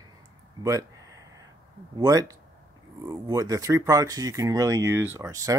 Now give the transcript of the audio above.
But what the three products that you can really use are